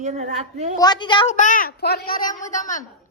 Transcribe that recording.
પહોંચી જાઉં બા, ફોન કરે હું તમને.